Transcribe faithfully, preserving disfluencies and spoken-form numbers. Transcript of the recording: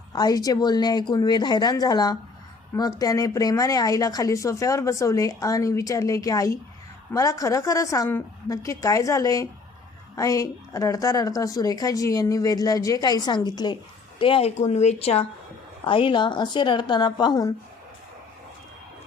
आईचे बोलणे ऐकून वेद हैराण झाला. मग त्याने प्रेमाने आईला खाली सोफ्यावर बसवले आणि विचारले की, आई, मला खरं खरं सांग, नक्की काय झाले आहे? रडता रडता सुरेखाजी यांनी वेदला जे काही सांगितले ते ऐकून वेदच्या आईला असे रडताना पाहून.